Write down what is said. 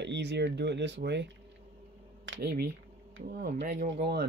Easier to do it this way. Maybe. Oh, magnet won't go on.